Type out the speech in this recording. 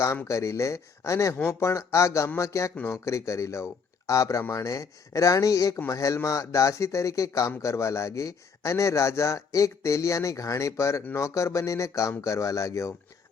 કામ કરી લે અને હું પણ આ ગામમાં ક્યાંક નોકરી કરી લઉં. આ પ્રમાણે રાણી એક મહેલમાં દાસી તરીકે કામ કરવા લાગી અને રાજા એક તેલિયાની ઘાણી પર નોકર બનીને કામ કરવા લાગ્યો.